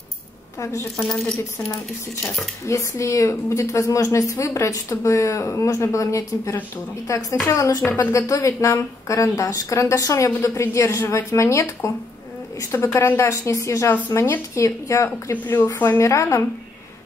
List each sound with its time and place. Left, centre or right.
0.9 s speech: centre
2.7 s a woman's voice: left
7.8 s speech: left
8.3 s a woman's voice: left